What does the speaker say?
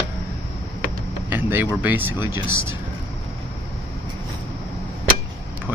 And they were basically just